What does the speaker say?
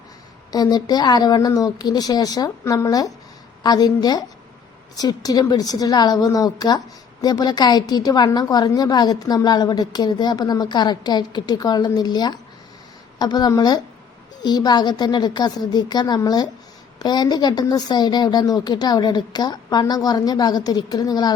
എന്നിട്ട് അരവണ്ണം നോക്കിയതിന് ശേഷം നമ്മൾ അതിന്റെ ചുറ്റിലും പിടിച്ചിട്ടുള്ള അളവ് നോക്കുക. ഇതേപോലെ കയറ്റിയിട്ട് വണ്ണം കുറഞ്ഞ ഭാഗത്ത് നമ്മൾ അളവെടുക്കരുത്. അപ്പോൾ നമുക്ക് കറക്റ്റായിട്ട് കിട്ടിക്കൊള്ളണമെന്നില്ല. അപ്പോൾ നമ്മൾ ഈ ഭാഗത്ത് തന്നെ എടുക്കുക ശ്രദ്ധിക്കുക. നമ്മൾ പാൻറ് കെട്ടുന്ന സൈഡ് എവിടെ നോക്കിയിട്ട് അവിടെ എടുക്കുക. വണ്ണം കുറഞ്ഞ ഭാഗത്തൊരിക്കലും നിങ്ങൾ